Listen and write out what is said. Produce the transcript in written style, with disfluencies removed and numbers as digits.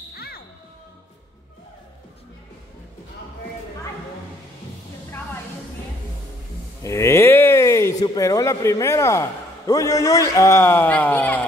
¡Ey! Superó la primera. ¡Uy, uy, uy! ¡Ah!